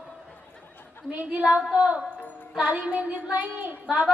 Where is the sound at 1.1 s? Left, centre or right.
Right.